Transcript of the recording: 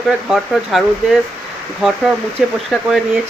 করে ঘরটর ঝাড়ু দিয়ে ঘরটর মুছে পরিষ্কার করে নিয়েছি।